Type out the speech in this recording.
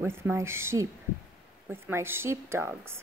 With my sheep. With my sheepdogs.